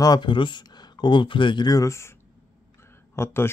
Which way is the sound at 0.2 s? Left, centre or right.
Left.